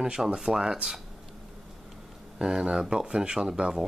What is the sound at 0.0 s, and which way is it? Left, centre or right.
Speech, centre.